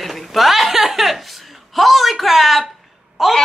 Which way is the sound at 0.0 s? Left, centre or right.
Centre.